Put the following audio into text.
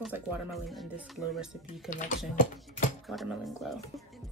Smells like watermelon in this Glow Recipe collection. Watermelon Glow.